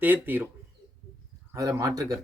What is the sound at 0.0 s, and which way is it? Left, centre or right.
Speech, right.